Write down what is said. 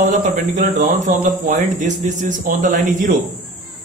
The perpendicular drawn from the point this is on the line is zero.